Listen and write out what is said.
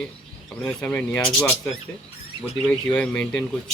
আপনাদের সামনে নিয়ে আসবো আস্তে আস্তে বদ্যি পাখি কীভাবে মেনটেন করছি।